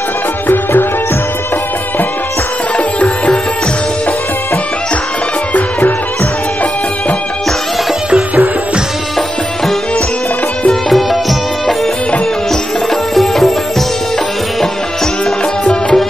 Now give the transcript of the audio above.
(no speech)